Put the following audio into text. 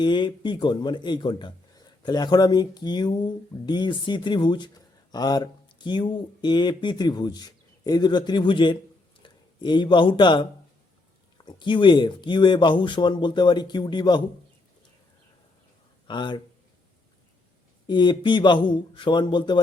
কোণ, মানে এই কোণটা। তাহলে এখন আমি QDC ত্রিভুজ আর QAP ত্রিভুজ, এই দুটো ত্রিভুজের এই বাহুটা QA বাহু সমান বলতে পারি QD বাহু, আর AP বাহু সমান বলতে পারি।